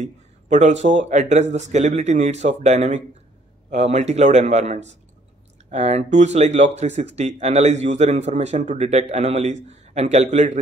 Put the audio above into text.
but also address the scalability needs of dynamic multi-cloud environments. And tools like Log360 analyze user information to detect anomalies and calculate